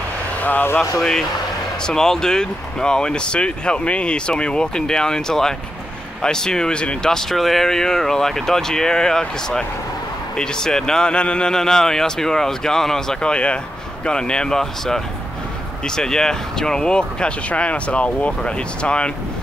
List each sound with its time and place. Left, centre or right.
0.4 s speech: left
0.9 s speech: centre